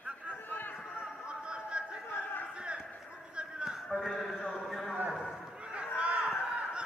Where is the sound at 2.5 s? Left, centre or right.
Centre.